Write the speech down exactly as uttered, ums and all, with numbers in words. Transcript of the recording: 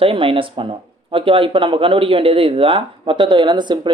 Minus பண்ணுவோம். ஓகேவா? இப்போ நம்ம கண்டுபிடிக்க வேண்டியது இதுதான். மொத்த தொகையிலேருந்து சிம்பிள்.